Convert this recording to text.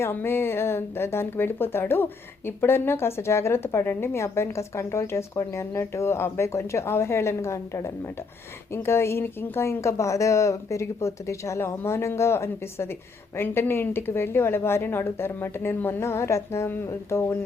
అమ్మే దానికి వెళ్ళిపోతాడు, ఇప్పుడన్నా కాస్త జాగ్రత్త పడండి, మీ అబ్బాయిని కాస్త కంట్రోల్ చేసుకోండి అన్నట్టు ఆ అబ్బాయి కొంచెం అవహేళనగా అంటాడనమాట. ఇంకా ఈయనకి ఇంకా ఇంకా బాధ పెరిగిపోతుంది, చాలా అవమానంగా అనిపిస్తుంది. వెంటనే ఇంటికి వెళ్ళి వాళ్ళ భార్యను అడుగుతారనమాట, నేను మొన్న రత్నంతో